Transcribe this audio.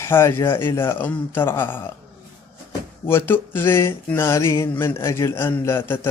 بحاجة إلى أم ترعاها، وتؤذي نارين من أجل أن لا.